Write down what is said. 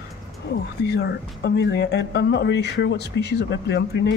Oh, these are amazing. And I'm not really sure what species of Epilanthrinae